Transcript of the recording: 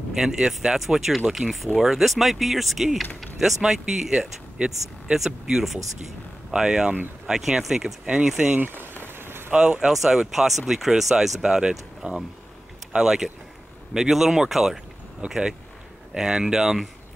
And if that's what you're looking for, this might be your ski. This might be it. It's a beautiful ski. I can't think of anything else I would possibly criticize about it. I like it. Maybe a little more color, okay? And